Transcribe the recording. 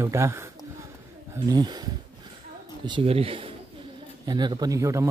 एउटा, अनि त्यसै गरी यहाँनिर पनि एउटा।